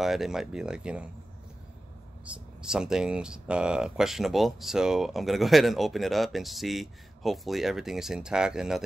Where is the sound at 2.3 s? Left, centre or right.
Centre.